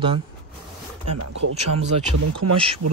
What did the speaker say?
Hemen kolçağımızı açalım. Kumaş.